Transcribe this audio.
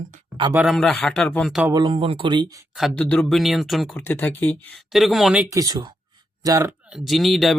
আবার আমরা হাঁটার পন্থা অবলম্বন করি, খাদ্যদ্রব্য নিয়ন্ত্রণ করতে থাকি। তো এরকম অনেক কিছু, যিনি।